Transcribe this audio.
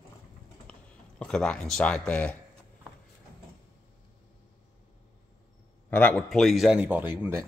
Look at that inside there. Now that would please anybody, wouldn't it?